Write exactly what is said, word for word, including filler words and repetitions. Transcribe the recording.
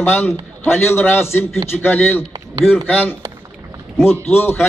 Halil Rasim Küçük Halil, Gürkan Mutlu.